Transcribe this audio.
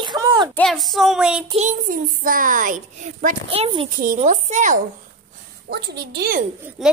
Come on, there are so many things inside, but everything was sale. What should we do?